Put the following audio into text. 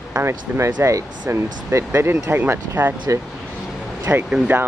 Damage the mosaics, and they didn't take much care to take them down.